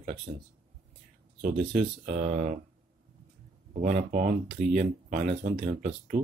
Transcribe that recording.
Fractions. So this is 1 upon 3n minus 1, 3n plus 2.